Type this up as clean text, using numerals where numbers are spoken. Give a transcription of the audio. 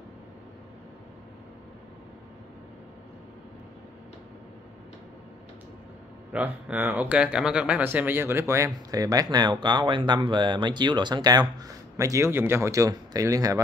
Rồi, ok, cảm ơn các bác đã xem video clip của em. Thì bác nào có quan tâm về máy chiếu độ sáng cao, máy chiếu dùng cho hội trường thì liên hệ với.